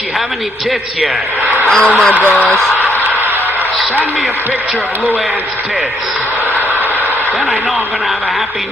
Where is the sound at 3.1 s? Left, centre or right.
Right.